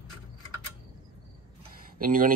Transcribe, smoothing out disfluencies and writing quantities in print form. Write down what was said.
Then you're going to